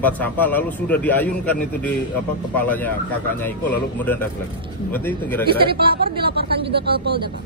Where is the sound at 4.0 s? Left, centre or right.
Centre.